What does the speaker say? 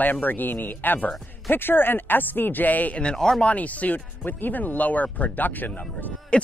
Lamborghini ever. Picture an SVJ in an Armani suit with even lower production numbers. It's